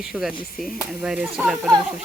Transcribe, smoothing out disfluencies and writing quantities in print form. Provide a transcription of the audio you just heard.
শুকা দিছি, আর বাইরে চুলার পরে বসে।